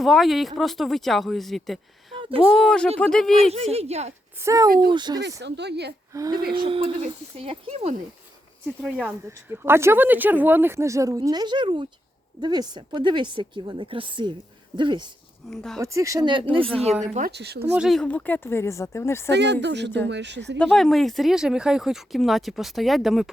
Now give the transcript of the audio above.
Я їх просто витягую звідти. Боже, подивіться. Їдять. Це ужас. Дивись, он є. Дивись, щоб подивитися, які вони, ці трояндочки. А чого вони Подивись, які. червоних не жеруть? Не жеруть. Дивися, подивись, які вони красиві. Дивись. Да. Оцих ще не Вони дуже гарні. з'їли, бачиш? То може їх в букет вирізати, вони все одно Та я дуже їх з'їдять. думаю, що зріжемо. Давай ми їх зріжемо і хай хоч в кімнаті постоять, да ми.